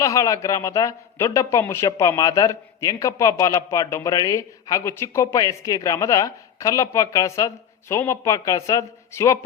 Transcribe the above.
ಕಲಹಾಳ ಗ್ರಾಮದ ದೊಡ್ಡಪ್ಪ ಮುಷಪ್ಪ ಮಾದರ್, ಯಂಕಪ್ಪ ಬಾಲಪ್ಪ ಡೊಂಬರಳಿ ಹಾಗೂ ಚಿಕ್ಕೊಪ್ಪ ಎಸ್ಕೆ ಗ್ರಾಮದ ಕಲ್ಲಪ್ಪ ಕಳಸದ್, ಸೋಮಪ್ಪ ಕಳಸದ್, ಶಿವಪ್ಪ.